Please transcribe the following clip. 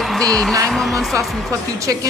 The 911 sauce from Cluck-U Chicken.